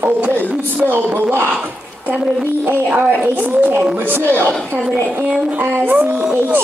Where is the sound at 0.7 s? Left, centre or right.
Right.